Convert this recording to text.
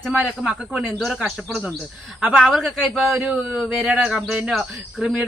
അച്ഛന്മാരൊക്കെ മക്കൾക്ക് വേണ്ടി എന്തോരം കഷ്ടപ്പെടുന്നുണ്ട്. അപ്പൊ അവർക്കൊക്കെ ഇപ്പൊ ഒരു വേരയുടെ കമ്പനിയോ കൃമിയുടെ.